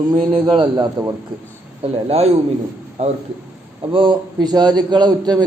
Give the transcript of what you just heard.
മുഅ്മിനുകളല്ലാത്തവർക്ക് അല്ലേ, ലാ യൂമിനു അവർക്ക്. അപ്പോൾ പിശാചുക്കളെ ഉറ്റ.